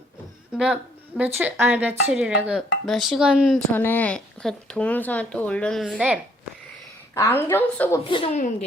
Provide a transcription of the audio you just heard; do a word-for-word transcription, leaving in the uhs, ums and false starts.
몇 며칠 아니 며칠이래, 그 몇 시간 전에 그 동영상을 또 올렸는데 안경 쓰고 표정 공개.